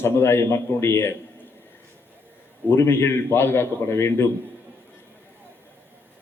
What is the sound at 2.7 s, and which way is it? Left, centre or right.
A man's voice, left.